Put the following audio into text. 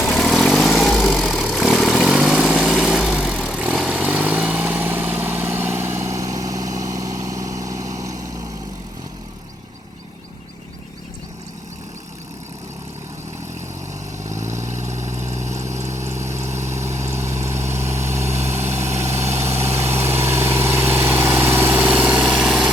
(no speech)